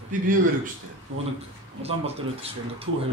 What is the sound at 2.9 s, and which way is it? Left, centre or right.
Speech, right.